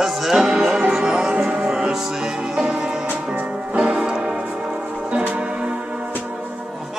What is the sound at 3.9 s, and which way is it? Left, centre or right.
Tick-tock, centre.